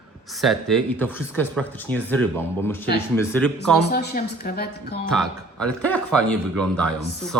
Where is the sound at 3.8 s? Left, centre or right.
Left.